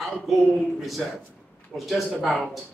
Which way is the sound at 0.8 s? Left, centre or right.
Centre.